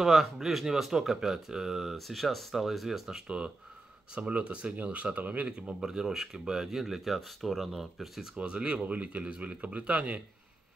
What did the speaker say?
Ближний Восток опять. Сейчас стало известно, что самолеты Соединенных Штатов Америки, бомбардировщики Б-1, летят в сторону Персидского залива, вылетели из Великобритании.